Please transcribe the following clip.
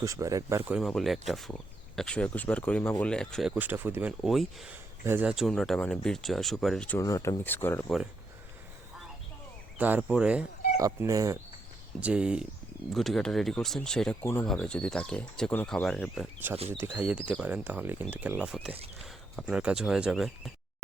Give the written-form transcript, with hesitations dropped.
বার, একবার করিমা বলে একটা ফু, 121 বার করিমা বললে 121টা ফু দিবেন ওই ভেজা চূর্ণটা, মানে বীর্য আর সুপারির চূর্ণটা মিক্স করার পরে। তারপরে আপনি যেই গুটিকাটা রেডি করছেন সেটা কোনোভাবে যদি তাকে যে কোনো খাবারের সাথে যদি খাইয়ে দিতে পারেন, তাহলে কিন্তু কেল্লা ফতে আপনার কাজ হয়ে যাবে।